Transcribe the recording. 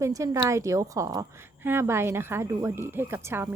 เป็นเช่นไรเดี๋ยวขอ 5 ใบนะคะ ดูอดีตให้กับชาว